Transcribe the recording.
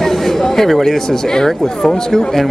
Hey everybody, this is Eric with Phone Skope, and